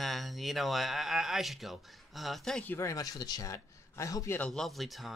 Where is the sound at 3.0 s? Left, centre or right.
Left.